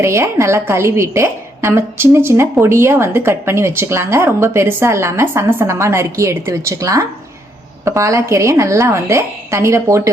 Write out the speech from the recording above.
நல்லா கழுவிட்டு நம்ம சின்ன சின்ன பொடியாக வந்து கட் பண்ணி வச்சுக்கலாங்க. ரொம்ப பெருசாக இல்லாமல் சன்ன சன்னமாக நறுக்கி எடுத்து வச்சுக்கலாம். இப்போ பாலாக்கீரையை நல்லா வந்து தண்ணியில் போட்டு